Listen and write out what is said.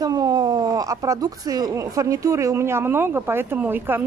А продукции, фурнитуры у меня много, поэтому и ко мне.